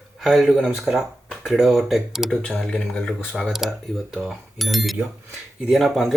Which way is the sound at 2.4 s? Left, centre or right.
Centre.